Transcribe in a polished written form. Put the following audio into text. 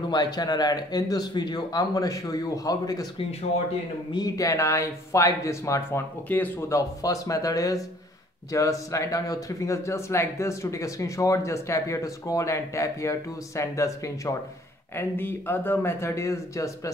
To my channel, and in this video I'm gonna show you how to take a screenshot in Mi 10i 5G smartphone. Okay, so the first method is just slide down your three fingers just like this to take a screenshot. Just tap here to scroll and tap here to send the screenshot. And the other method is just press